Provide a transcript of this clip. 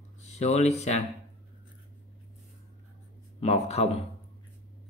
Số lít xăng một thùng.